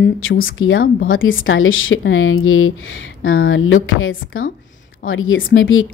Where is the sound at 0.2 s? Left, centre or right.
Left.